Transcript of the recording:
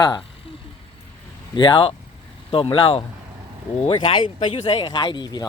เดี๋ยว ต้มเหล้า โอ้ยขายไปอยุไสก็ขายดีพี่น้อง